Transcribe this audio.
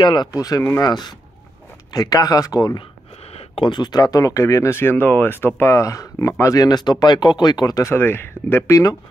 Las puse en unas cajas con sustrato, lo que viene siendo estopa, más bien estopa de coco y corteza de pino.